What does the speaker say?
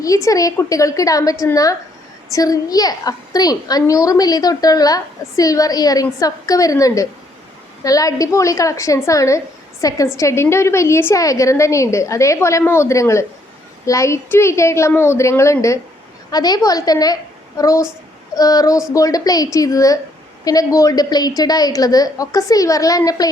ഈ ചെറിയ കുട്ടികൾക്ക് ഇടാൻ പറ്റുന്ന ചെറിയ അത്രയും 500 മില്ലി തൊട്ടുള്ള സിൽവർ ഇയറിങ്സ് ഒക്കെ വരുന്നുണ്ട്. നല്ല അടിപൊളി കളക്ഷൻസ് ആണ്. സെക്കൻഡ് സ്റ്റഡിന്റെ ഒരു വലിയ ശേഖരം തന്നെയുണ്ട്. അതേപോലെ മോതിരങ്ങൾ, ലൈറ്റ് വെയിറ്റ് ആയിട്ടുള്ള മോതിരങ്ങളുണ്ട്. അതേപോലെ തന്നെ rose gold plate ചെയ്തത്, പിന്നെ ഗോൾഡ് പ്ലേറ്റഡ് ആയിട്ടുള്ളത് ഒക്കെ സിൽവറിൽ തന്നെ.